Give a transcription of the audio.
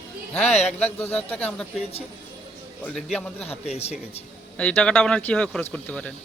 হ্যাঁ, 1,10,000 টাকা আমরা পেয়েছি, অলরেডি আমাদের হাতে এসে গেছে। এই টাকাটা আপনার কীভাবে খরচ করতে পারেন?